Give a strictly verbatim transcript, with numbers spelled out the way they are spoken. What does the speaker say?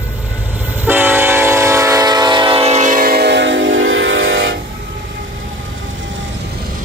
(no speech)